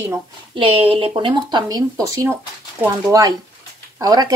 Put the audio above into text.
Le ponemos también tocino cuando hay. Ahora que